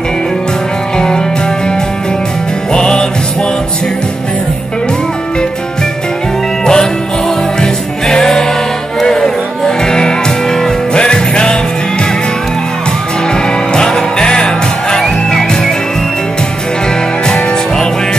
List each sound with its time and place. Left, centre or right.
0.9 s music: centre
2.7 s music: left
6.6 s music: centre
13.3 s music: centre